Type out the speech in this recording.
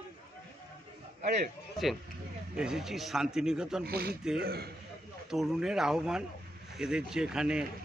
আরে এসেছি শান্তিনিকেতন পল্লীতে তরুণের আহ্বান, এদের যে এখানে।